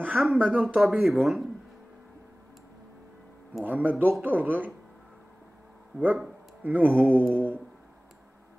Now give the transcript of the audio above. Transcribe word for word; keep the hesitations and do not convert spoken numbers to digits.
Muhammedun tabibun. Muhammed doktordur. Ve nuhu.